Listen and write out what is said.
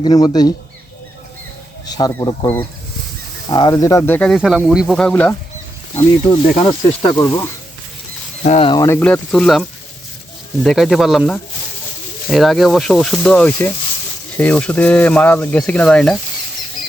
দিনের মধ্যেই সার প্রয়োগ করব। আর যেটা দেখা দিয়েছিলাম উড়ি পোকাগুলা, আমি একটু দেখানোর চেষ্টা করব। হ্যাঁ, অনেকগুলো তো তুললাম, দেখাইতে পারলাম না। এর আগে অবশ্য ওষুধ দেওয়া হয়েছে, সেই ওষুধে মারা গেছে কিনা জানি না।